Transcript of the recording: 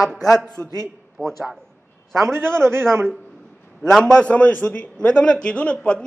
આપઘાત સુધી પહોંચાડે. સાંભળ્યું છે કે નથી સાંભળ્યું? લાંબા સમય સુધી મેં તમને કીધું ને, પદ્મ.